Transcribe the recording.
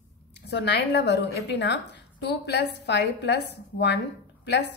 So 9ல் வரும். எப்படின்னா 2 plus 5 plus 1 plus.